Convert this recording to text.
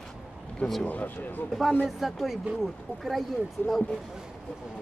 Для цього. Вами за той бруд, українці на.